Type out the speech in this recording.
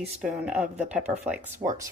Teaspoon of the pepper flakes works.